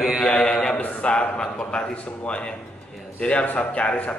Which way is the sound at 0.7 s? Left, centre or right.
Left.